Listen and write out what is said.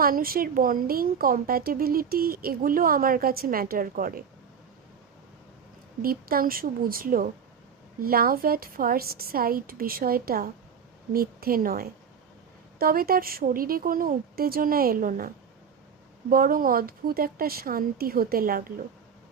মানুষের bonding, compatibility এগুলো আমার কাছে ম্যাটার করে। দীপ্তাংশু বুঝল, লাভ at first sight বিষয়টা মিথ্যে নয়। তবে তার শরীরে কোনো উত্তেজনা এলো না, বরং অদ্ভুত একটা শান্তি হতে লাগলো।